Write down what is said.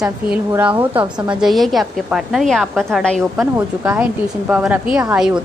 Feel हो रहा हो तो आप समझ जाइए कि आपके पार्टनर या आपका थर्ड आई ओपन हो चुका है, इंट्यूशन पावर आपकी हाई होती।